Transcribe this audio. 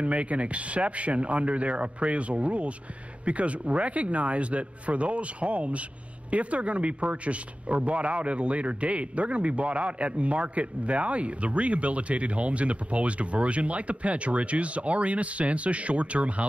Make an exception under their appraisal rules, because recognize that for those homes, if they're going to be purchased or bought out at a later date, they're going to be bought out at market value. The rehabilitated homes in the proposed diversion, like the Petriches, are in a sense a short-term housing.